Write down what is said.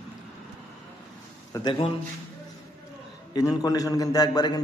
তো দেখুন, engine condition কিন্তু একবারে কিন্তু।